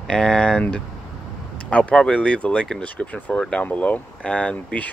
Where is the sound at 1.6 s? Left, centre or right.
Left.